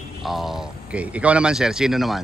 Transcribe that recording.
Okay. Ikaw naman, sir, sino naman?